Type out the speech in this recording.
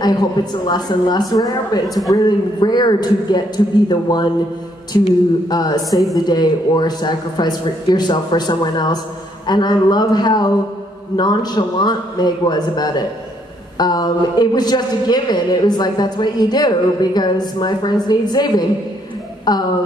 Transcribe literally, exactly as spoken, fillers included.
I hope it's less and less rare, but it's really rare to get to be the one to uh, save the day or sacrifice for yourself for someone else. And I love how nonchalant Meg was about it. Um, it was just a given. It was like, that's what you do because my friends need saving. Um,